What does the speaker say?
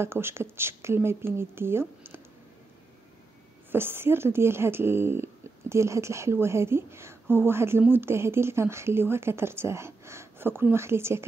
هكا واش كتشكل ما بين يديا. فالسر ديال هاد الحلوة هذه هو هاد المدة هذه اللي كنخليوها كترتاح، فكل ما خليتيها.